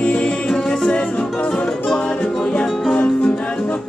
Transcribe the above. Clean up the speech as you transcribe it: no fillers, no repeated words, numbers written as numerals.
Que se nos pasó el cuarto y hasta el final nos.